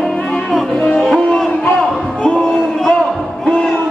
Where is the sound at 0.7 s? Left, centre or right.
Left.